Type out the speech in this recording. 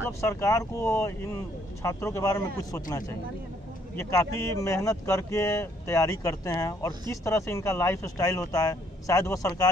मतलब सरकार को इन छात्रों के बारे में कुछ सोचना चाहिए। ये काफ़ी मेहनत करके तैयारी करते हैं और किस तरह से इनका लाइफ स्टाइल होता है, शायद वो सरकार।